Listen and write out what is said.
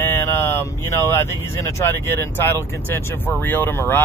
And, you know, I think he's going to try to get in title contention for Ryota Murata.